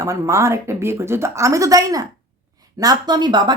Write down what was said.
আমার মা আর একটা বিয়ে করেছে, তো আমি তো দায়ী না, না তো আমি বাবা।